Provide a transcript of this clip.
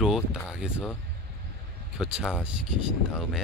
딱 해서 교차시키신 다음에.